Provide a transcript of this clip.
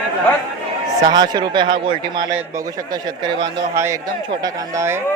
600 रुपये हा गोल्टी माल आहे. बघू शकता शेतकरी बांधव, हा एकदम छोटा कांदा आहे.